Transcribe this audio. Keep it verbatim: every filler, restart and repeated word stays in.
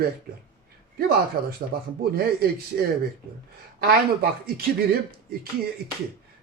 Vektör. Değil mi arkadaşlar? Bakın bu ne? Eksi E vektörü. Aynı bak iki birim iki iki.